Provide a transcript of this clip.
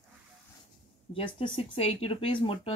Just 680 rupees மட்டும்.